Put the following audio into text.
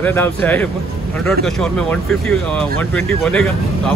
दाम से आए 100 का शोर में 150 120 बोलेगा तो।